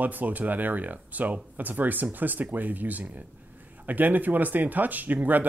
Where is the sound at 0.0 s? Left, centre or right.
Right.